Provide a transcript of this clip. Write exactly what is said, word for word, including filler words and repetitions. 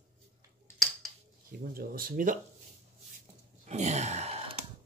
기분 좋습니다.